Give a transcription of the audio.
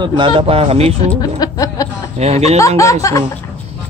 Nada pa, kamiso. Ayan, ganyan lang guys. Oh.